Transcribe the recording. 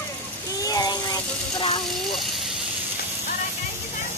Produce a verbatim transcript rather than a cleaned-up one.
Iya, yang naik perahu.